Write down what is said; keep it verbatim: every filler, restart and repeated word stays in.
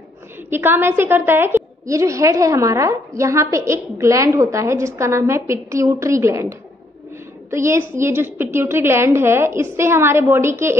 ये काम ऐसे करता है कि ये जो हेड है हमारा, यहाँ पे एक ग्लैंड होता है जिसका नाम है पिट्यूटरी ग्लैंड। तो ये ये जो पिट्यूटरी ग्लैंड है, इससे हमारे बॉडी के।